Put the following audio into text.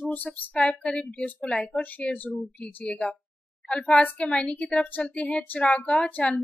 ज़रूर सब्सक्राइब करें, वीडियोस को लाइक और शेयर ज़रूर कीजिएगा। अल्फाज के मायने की तरफ चलते हैं। चरागा जानवर।